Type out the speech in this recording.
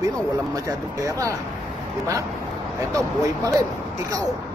Walang masyadong pera. Di ba? Eto, buhay pa rin. Ikaw,